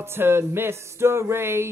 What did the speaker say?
Mystery.